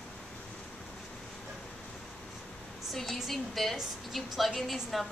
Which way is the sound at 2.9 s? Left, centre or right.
Centre.